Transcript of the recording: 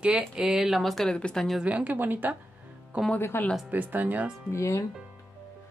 Que la máscara de pestañas. Vean qué bonita. Cómo deja las pestañas bien.